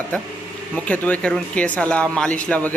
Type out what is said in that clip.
जातं. मुख्यत्वे करून केसाला मालिशला वगैरे.